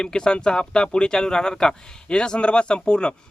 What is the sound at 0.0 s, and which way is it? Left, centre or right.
Speech, left.